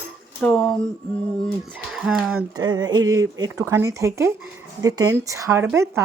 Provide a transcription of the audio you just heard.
তো হ্যাঁ, এই একটুখানি থেকে যে ট্রেন ছাড়বে।